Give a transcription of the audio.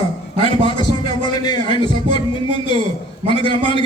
ఆయన భాగస్వామి అవ్వాలని, ఆయన సపోర్ట్ ముందు మన గ్రామానికి.